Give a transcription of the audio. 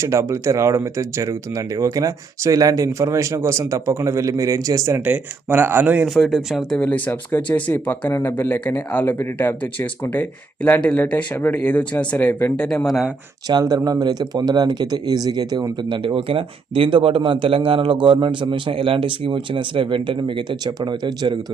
డబ్బులు అయితే రావడం అయితే జరుగుతుందండి. ఓకేనా? సో ఇలాంటి ఇన్ఫర్మేషన్ కోసం తప్పకుండా వెళ్ళి మీరు ఏం చేస్తారంటే మన అను info YouTube channel అయితే వెళ్ళి సబ్స్క్రైబ్ చేసి పక్కన ఉన్న బెల్ ఐకాన్ని ఆల్లో పెట్టి ట్యాప్తో చేసుకుంటే ఇలాంటి లేటెస్ట్ అప్డేట్ ఏది వచ్చినా సరే వెంటనే మన ఛానల్ తరపున మీరైతే పొందడానికి అయితే ఈజీగా అయితే ఉంటుందండి. ఓకేనా? దీంతోపాటు మన తెలంగాణలో గవర్నమెంట్ సంబంధించిన ఎలాంటి స్కీమ్ వచ్చినా సరే వెంటనే మీకైతే చెప్పడం అయితే జరుగుతుంది.